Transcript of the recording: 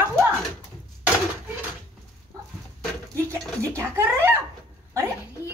हुआ? ये क्या कर रहे हैं आप? अरे।